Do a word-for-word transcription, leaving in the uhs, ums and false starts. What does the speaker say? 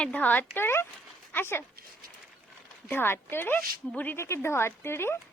ধর তোরে, আসো, ধর তোরে, বুড়িটাকে ধর তোরে।